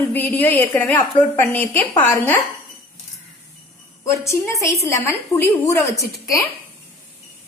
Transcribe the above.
Video ஏற்கனவே upload பண்ணியிருக்கேன், பாருங்க. ஒரு சின்ன சைஸ் லெமன் புளி ஊற வச்சிருக்கேன்.